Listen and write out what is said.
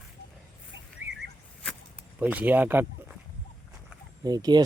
પછી આ કાંક કે.